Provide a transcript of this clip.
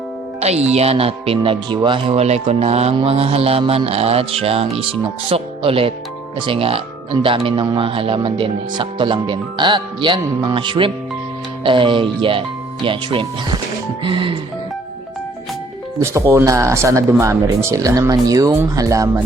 Ayan, at pinaghiwa-hiwalay ko ng mga halaman at siyang isinuksok ulit. Kasi nga, ang dami ng mga halaman din. Sakto lang din. At yan, mga shrimp. Eh, yeah, yan, shrimp. Gusto ko na sana dumami rin sila. Naman yung halaman.